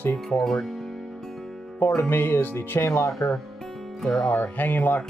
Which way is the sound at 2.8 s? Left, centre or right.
Left.